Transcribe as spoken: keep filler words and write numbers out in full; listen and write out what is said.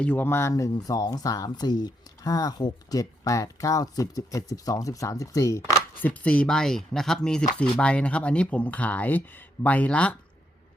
อยู่ประมาณ หนึ่ง สอง สาม สี่ ห้า หก เจ็ด แปด เก้า สิบ สิบเอ็ด สิบสอง สิบสาม สิบสี่ สิบสี่ ใบนะครับ มี สิบสี่ ใบนะครับ อันนี้ผมขายใบละ